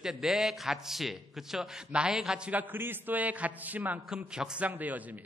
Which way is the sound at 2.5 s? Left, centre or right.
Right.